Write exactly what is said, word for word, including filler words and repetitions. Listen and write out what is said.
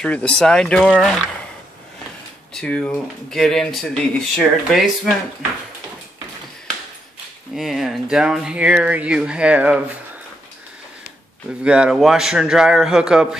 Through the side door to get into the shared basement. And down here you have, we've got a washer and dryer hookup.